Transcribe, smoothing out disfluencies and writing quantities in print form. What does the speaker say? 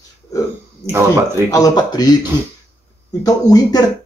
Enfim, Alan Patrick. Alan Patrick. Então o Inter